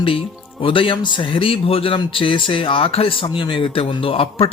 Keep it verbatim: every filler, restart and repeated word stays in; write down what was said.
ఉదయం సెహరీ భోజనం చేసే ఆఖరి సమయం ఏదైతే ఉందో అప్పటి.